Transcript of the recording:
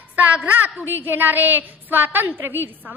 सागरात उडी घेणारे स्वातंत्र्यवीर.